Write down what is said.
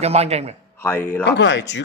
緊 mind game 嘅。係啦。咁佢係主。